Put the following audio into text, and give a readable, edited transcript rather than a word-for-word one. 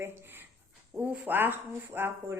উফ আহ উফ আহ করবে।